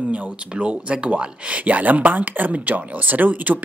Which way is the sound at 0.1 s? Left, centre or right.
Right.